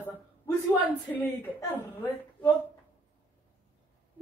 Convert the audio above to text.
Busi wa ntsheleka. Rre. Yo.